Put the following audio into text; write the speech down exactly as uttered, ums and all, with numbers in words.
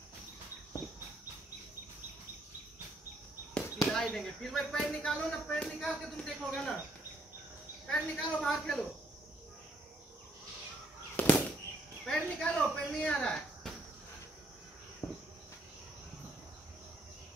सीधा ही देंगे। फिर भाई पैर निकालो ना, पैर निकाल के तुम देखोगे ना, पैर निकालो बाहर खेलो, पैर निकालो, पैर नहीं आ रहा है।